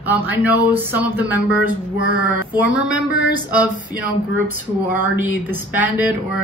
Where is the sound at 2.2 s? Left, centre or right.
Centre.